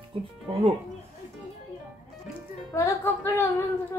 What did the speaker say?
こっち。まだカップラーメン。